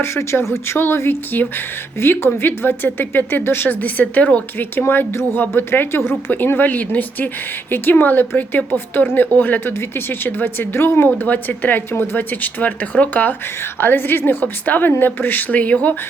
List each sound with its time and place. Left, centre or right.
0.0 s speech: left
4.5 s speech: left